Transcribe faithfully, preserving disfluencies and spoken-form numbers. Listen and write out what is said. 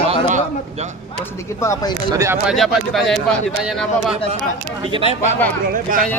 Pak, jangan. Sedikit Pak, apa yang tadi apa aja Pak ditanyain Pak, ditanyain apa Pak? Dikit aja Pak, Pak, ditanya.